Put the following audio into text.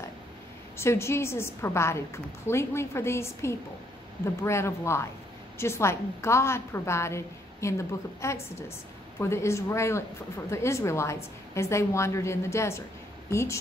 So Jesus provided completely for these people the bread of life, just like God provided in the book of Exodus for the Israelites as they wandered in the desert. Each